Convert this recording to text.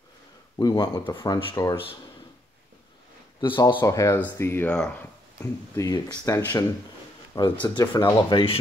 We went with the French doors. This also has the extension, or it's a different elevation.